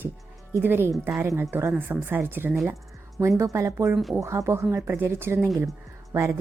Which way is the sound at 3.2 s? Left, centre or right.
Right.